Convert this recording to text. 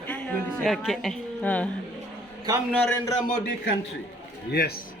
Okay. Come Narendra Modi country. Yes.